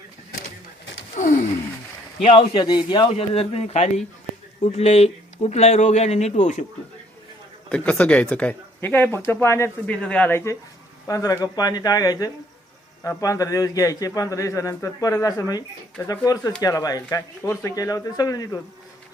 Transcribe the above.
ही औषधं आहेत, ही औषधं जर तुम्ही खाली कुठलाही रोग याने नीट होऊ शकतो. ते कसं घ्यायचं काय? हे काय फक्त पाण्यात भिजत घालायचे, 15 कप पाणी टाकायचं, 15 दिवस घ्यायचे. 15 दिवसानंतर परत असं म्हणजे त्याचा कोर्सच केला पाहिजे. काय कोर्स केल्यावर ते सगळं नीट होतं.